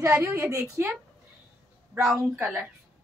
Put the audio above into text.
जा रही हूँ। ये देखिए, ब्राउन कलर।